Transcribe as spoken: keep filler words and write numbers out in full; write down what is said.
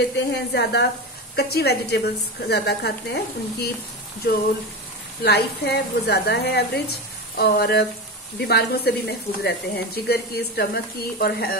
लेते हैं, ज़्यादा कच्ची वेजिटेबल्स ज़्यादा खाते हैं, उनकी जो लाइफ है वो ज़्यादा है एवरेज, और बीमारियों से भी महफूज रहते हैं, जिगर की, स्टमक की और।